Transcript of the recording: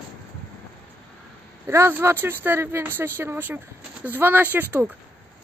Raz, dwa, trzy, cztery, pięć, sześć, siedem, osiem, z 12 sztuk.